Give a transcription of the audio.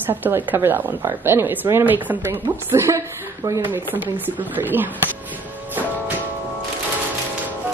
Just have to like cover that one part. But anyways, we're gonna make something, whoops. We're gonna make something super pretty.